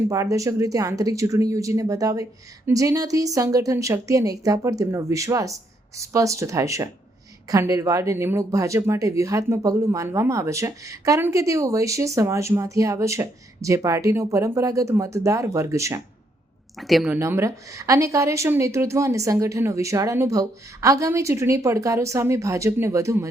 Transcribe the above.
પારદર્શક રીતે આંતરિક ચૂંટણી યોજીને બતાવે, જેનાથી સંગઠન શક્તિ અને એકતા પર તેમનો વિશ્વાસ સ્પષ્ટ થાય છે. ખંડેલવાલની નિમણૂક ભાજપ માટે વ્યૂહાત્મક પગલું માનવામાં આવે છે, કારણ કે તેઓ વૈશ્ય સમાજમાંથી આવે છે, જે પાર્ટીનો પરંપરાગત મતદાર વર્ગ છે. તેમનો નમ્ર અને કાર્યક્ષમ નેતૃત્વ અને સંગઠનનો વિશાળ અનુભવ આગામી ચૂંટણી પડકારો સામે ભાજપને વધુ